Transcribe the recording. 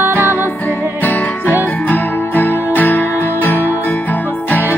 A você, Jesus. Você.